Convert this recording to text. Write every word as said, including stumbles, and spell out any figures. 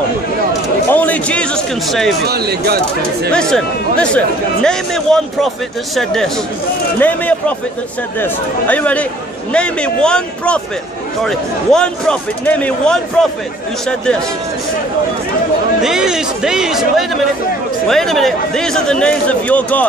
Only Jesus can save you. Only God can save. Listen, listen. Name me one prophet that said this. Name me a prophet that said this. Are you ready? Name me one prophet. Sorry, one prophet. Name me one prophet who said this. These, these, wait a minute, wait a minute. These are the names of your God.